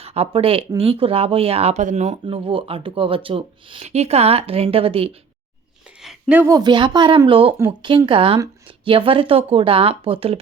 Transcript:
అప్పుడే నీకు రాబోయే ఆపదను నువ్వు అడ్డుకోవచ్చు. ఇక రెండవది, నువ్వు వ్యాపారంలో ముఖ్యంగా ఎవరితో కూడా పొత్తులు.